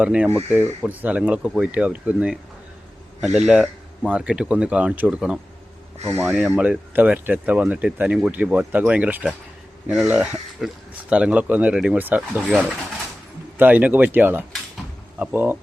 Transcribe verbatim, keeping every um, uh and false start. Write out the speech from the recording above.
പറഞ്ഞ് നമുക്ക് കുറച്ച് സ്ഥലങ്ങളൊക്കെ പോയിട്ട് അവർക്കൊന്ന് നല്ല നല്ല മാർക്കറ്റൊക്കെ ഒന്ന് കാണിച്ചു കൊടുക്കണം. അപ്പോൾ മാന് നമ്മൾ ഇത്ത വരട്ടെ, ഇത്ത വന്നിട്ട് ഇത്താനെയും കൂട്ടിയിട്ട് പോകാം. ഇത്താക്ക് ഭയങ്കര ഇഷ്ടമാണ് ഇങ്ങനെയുള്ള സ്ഥലങ്ങളൊക്കെ ഒന്ന് റെഡിമെയ്ഡ് ഇതൊക്കെ കാണും. ഇത്ത അതിനൊക്കെ പറ്റിയ ആളാണ്. അപ്പോൾ.